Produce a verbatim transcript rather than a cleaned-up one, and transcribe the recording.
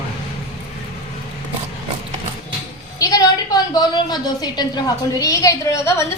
ಈಗ ನೋಡ್ರಿಪ್ಪ, ಒಂದು ಬೌಲ್ ಒಳಗೆ ನಾವು ದೋಸೆ ಹಿಟ್ಟಂತೂ ಹಾಕೊಂಡಿವ್ರಿ. ಈಗ ಇದ್ರೊಳಗ ಒಂದು.